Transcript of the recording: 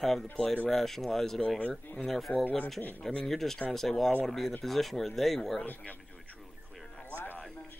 Have the play to rationalize it over, and therefore it wouldn't change. I mean, you're just trying to say, well, I want to be in the position where they were. Looking up into a truly clear night sky.